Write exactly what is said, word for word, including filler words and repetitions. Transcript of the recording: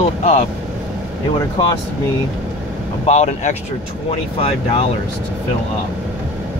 Up, it would have cost me about an extra twenty-five dollars to fill up.